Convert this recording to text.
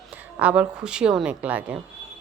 আবার খুশিও অনেক লাগে।